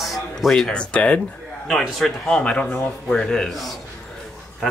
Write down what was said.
Wait, it's dead? No, I destroyed the home. I don't know where it is.